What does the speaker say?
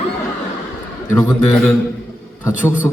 여러분들은 다 추억 속.